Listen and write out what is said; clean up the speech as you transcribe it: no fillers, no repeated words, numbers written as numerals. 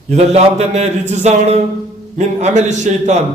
ഇതെല്ലാം തന്നെ രിജ്സാണ്, മിൻ അമലി ശൈത്താൻ.